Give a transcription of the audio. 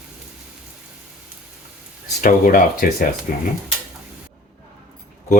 Stove కూడా of చేసేస్తున్నాను. కూర.